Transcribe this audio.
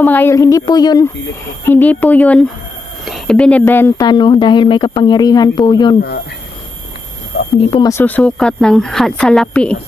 Mga idol, hindi po yun ibinebenta, no, dahil may kapangyarihan po yun. Hindi po masusukat ng salapi.